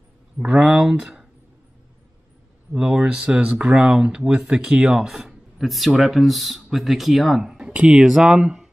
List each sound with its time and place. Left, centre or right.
0.4 s speech: centre
2.7 s speech: centre
7.5 s a sound: right
8.0 s speech: centre